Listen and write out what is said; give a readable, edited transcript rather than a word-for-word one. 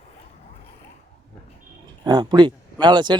ஆ புடி மேலே செடி.